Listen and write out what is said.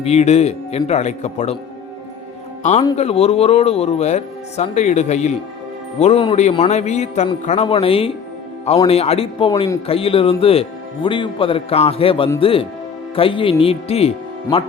வீடு என்று அழைக்கப்படும். ஆண்கள் ஒருவரோடு ஒருவர் சண்டையிடுகையில் ஒருவனுடைய மனைவி தன் கணவனை அவனை அடிப்பவனின் கையிலிருந்து விடுவிப்பதற்காக வந்து கையை நீட்டி.